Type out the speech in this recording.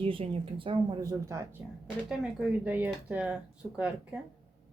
З'їжені в кінцевому результаті. Перед тим, як ви віддаєте цукерки,